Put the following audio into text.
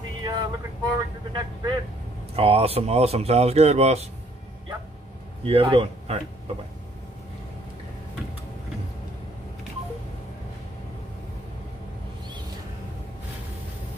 Be looking forward to the next vid. Awesome, awesome. Sounds good, boss. Yep. You have a good one. All right. Bye-bye.